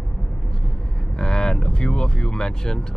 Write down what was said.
And a few of you mentioned